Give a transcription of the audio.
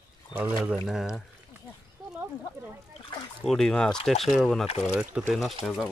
ভালো দেখা যায় না। পুঁটি মাছ টেকসই হবো না তো, একটুতেই নষ্ট হয়ে যাবো।